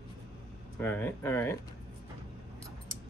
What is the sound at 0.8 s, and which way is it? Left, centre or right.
Speech, centre.